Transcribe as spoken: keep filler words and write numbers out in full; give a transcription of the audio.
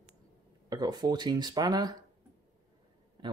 I've got a fourteen spanner.